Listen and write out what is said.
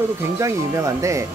굉장히 유명한데.